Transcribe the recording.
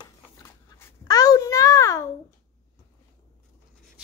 Oh no!